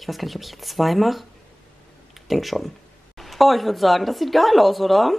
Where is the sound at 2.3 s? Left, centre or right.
Centre.